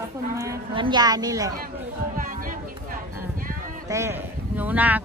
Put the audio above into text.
เหมือนยายนี่แหละ แต่หนูนา